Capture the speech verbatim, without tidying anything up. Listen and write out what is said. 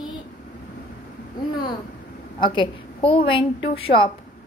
No. Okay. Who went to shop?